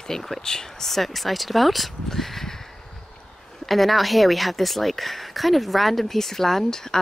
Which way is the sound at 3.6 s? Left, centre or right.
Centre.